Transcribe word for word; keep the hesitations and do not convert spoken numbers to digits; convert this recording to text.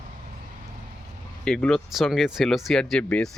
এগুলোর সঙ্গে সেলোসিয়ার যে বেসিক।